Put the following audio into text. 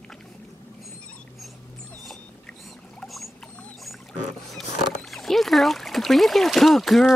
Here, girl. Bring it here. Good girl.